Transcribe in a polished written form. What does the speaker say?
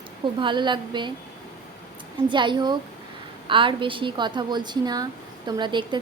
খুব ভালো লাগবে। যাই হোক, আর বেশি কথা বলছি না, তোমরা দেখতে।